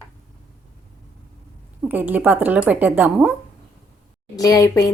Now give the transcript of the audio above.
ఇంకా ఇడ్లీ పాత్రలో పెట్టేద్దాము. ఇడ్లీ అయిపోయింది.